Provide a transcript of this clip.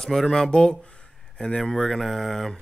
Motor mount bolt, and then we're gonna